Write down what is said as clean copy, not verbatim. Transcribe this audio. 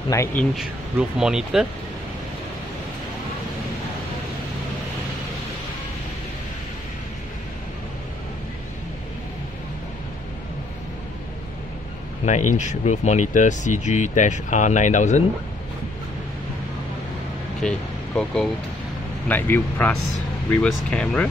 9-inch roof monitor. 9-inch roof monitor CG-R9000. Okay, Gogo Night View Plus reverse camera.